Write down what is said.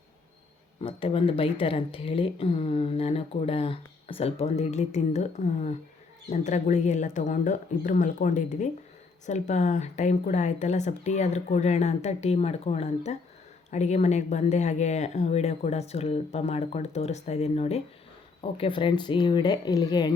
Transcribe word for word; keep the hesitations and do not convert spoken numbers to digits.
ಮತ್ತೆ ಬಂದು ಬೈತಾರೆ ಅಂಥೇಳಿ ನಾನು ಕೂಡ ಸ್ವಲ್ಪ ಒಂದು ಇಡ್ಲಿ ತಿಂದು ನಂತರ ಗುಳಿಗೆ ಎಲ್ಲ ತೊಗೊಂಡು ಇಬ್ಬರು ಮಲ್ಕೊಂಡಿದ್ವಿ. ಸ್ವಲ್ಪ ಟೈಮ್ ಕೂಡ ಆಯ್ತಲ್ಲ, ಸ್ವಲ್ಪ ಟೀ ಆದರೂ ಕುಡಿಯೋಣ ಅಂತ ಟೀ ಮಾಡ್ಕೊಳ್ಳೋಣ ಅಂತ ಅಡುಗೆ ಮನೆಗೆ ಬಂದೆ. ಹಾಗೆ ವಿಡಿಯೋ ಕೂಡ ಸ್ವಲ್ಪ ಮಾಡ್ಕೊಂಡು ತೋರಿಸ್ತಾ ಇದ್ದೀನಿ ನೋಡಿ. ಓಕೆ ಫ್ರೆಂಡ್ಸ್, ಈ ವಿಡಿಯೋ ಇಲ್ಲಿಗೆ.